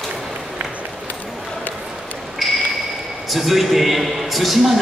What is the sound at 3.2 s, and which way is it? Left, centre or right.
A man's voice, centre.